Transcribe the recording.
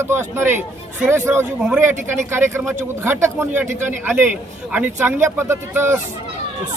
असणारे सुरेशरावजी भुमरे या ठिकाणी कार्यक्रमाचे उद्घाटक म्हणून या ठिकाणी आले आणि चांगल्या पद्धतीचं.